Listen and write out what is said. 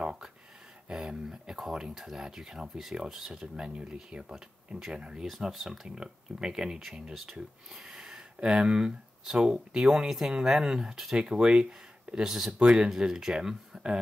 Dock according to that. You can obviously also set it manually here, but in general it's not something that you make any changes to. So the only thing then to take away, this is a brilliant little gem.